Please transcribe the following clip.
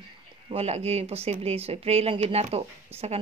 Wala gyud imposible. So i-pray lang gyud nato sa.